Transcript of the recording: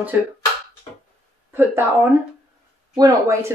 To put that on. We're not waiting.